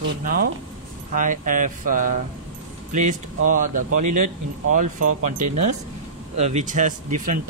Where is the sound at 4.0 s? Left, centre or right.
Right.